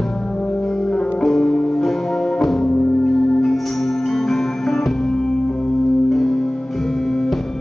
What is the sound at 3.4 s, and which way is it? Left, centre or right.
Music, centre.